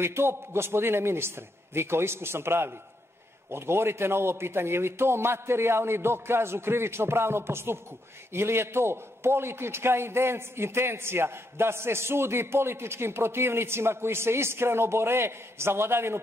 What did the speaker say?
Li to, gospodine ministre, vi kao iskusan pravnik, odgovorite na ovo pitanje, je li to materijalni dokaz u krivično-pravnom postupku ili je to politička intencija da se sudi političkim protivnicima koji se iskreno bore za vladavinu